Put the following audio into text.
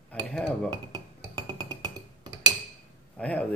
I have.